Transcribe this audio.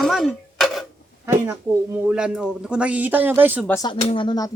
Naman. Ay naku, umuulan. Oh. Kung nakikita nyo guys, so basa na yung ano natin.